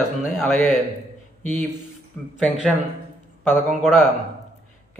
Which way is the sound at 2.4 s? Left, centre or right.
Centre.